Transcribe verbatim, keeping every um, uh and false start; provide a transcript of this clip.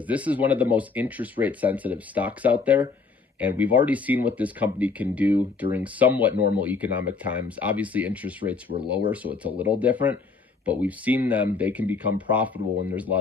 This is one of the most interest rate sensitive stocks out there, and we've already seen what this company can do during somewhat normal economic times. Obviously, interest rates were lower, so it's a little different, but we've seen them. They can become profitable when there's a lot